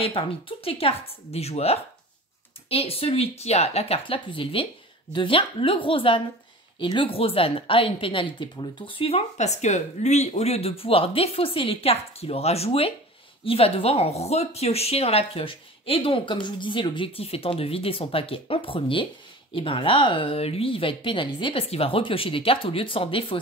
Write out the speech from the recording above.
Parmi toutes les cartes des joueurs, et celui qui a la carte la plus élevée devient le gros âne. Et le gros âne a une pénalité pour le tour suivant, parce que lui, au lieu de pouvoir défausser les cartes qu'il aura jouées, il va devoir en repiocher dans la pioche. Et donc, comme je vous disais, l'objectif étant de vider son paquet en premier, et bien là, lui, il va être pénalisé parce qu'il va repiocher des cartes au lieu de s'en défausser.